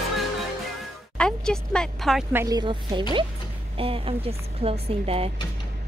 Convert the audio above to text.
I've just parked my little favorite. I'm just closing the